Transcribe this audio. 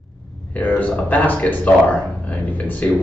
Here's a basket star, and you can see